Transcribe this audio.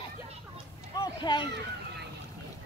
Ok.